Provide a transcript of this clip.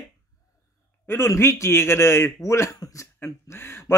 วัยรุ่น PG ก็เลย วู้แล้ว บ่